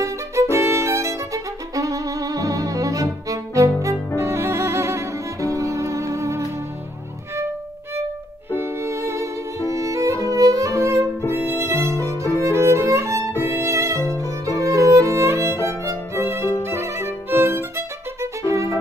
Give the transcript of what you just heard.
(no speech)